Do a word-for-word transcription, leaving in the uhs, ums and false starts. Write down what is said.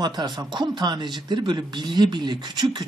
Atarsan kum tanecikleri böyle bilye bilye küçük küçük.